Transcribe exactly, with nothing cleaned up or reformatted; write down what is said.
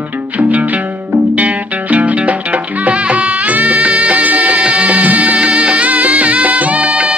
(no speech)